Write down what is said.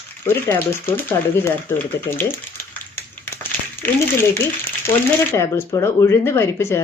1 table spoon കടുക് ചേർത്ത് കൊടുത്തിട്ടുണ്ട്. ഇനി ഇതിലേക്ക് 1.5 ടേബിൾ സ്പൂൺ ഉഴുന്ന് പരിപ്പ്.